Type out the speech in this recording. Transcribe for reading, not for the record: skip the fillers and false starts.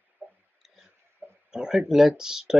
All right, let's try.